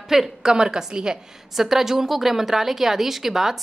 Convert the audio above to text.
फिर कमर कस ली है। 17 जून को गृह मंत्रालय के आदेश के बाद।